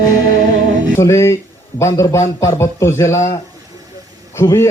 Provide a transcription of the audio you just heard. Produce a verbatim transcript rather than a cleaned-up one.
আসলে বান্দরবান পার্বত্য জেলা খুবই।